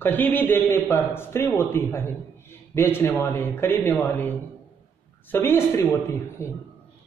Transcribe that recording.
कहीं भी देखने पर स्त्री होती है। बेचने वाले, खरीदने वाले सभी स्त्री होती है।